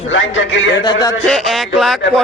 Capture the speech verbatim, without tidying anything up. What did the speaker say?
এটা যাচ্ছে এক লাখ।